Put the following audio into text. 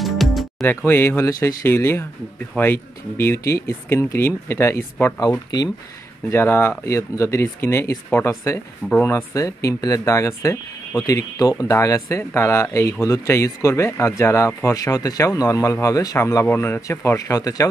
দেখো, এই হলো সেই শিউলি white beauty skin cream. এটা spot out cream. যাদের স্কিনে স্পট আছে, ব্রণ আছে, পিম্পলের দাগ আছে, অতিরিক্ত দাগ আছে, তারা এই হলুদটা ইউজ করবে। আর যারা ফর্সা হতে চাও, নর্মালভাবে শ্যামলা বর্ণের আছে, ফর্সা হতে চাও,